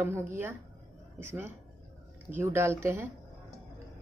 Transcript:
हो गया, इसमें घी डालते हैं।